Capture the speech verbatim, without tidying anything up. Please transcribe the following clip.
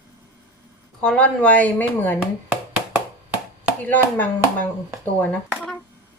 เขาร่อนไวไม่เหมือน ที่ร่อนบางบางตัวนะ